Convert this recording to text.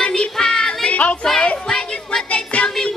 Money piling. Okay. Swag, swag is what they tell me.